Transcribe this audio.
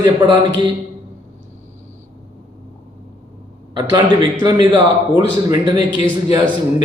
చెప్పడానికి అట్లాంటి వ్యక్తుల మీద పోలీసులు వెంటనే కేసులు చేయాల్సి ఉండే.